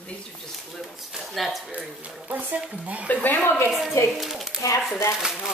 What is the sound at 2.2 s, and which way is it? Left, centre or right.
Speech, right.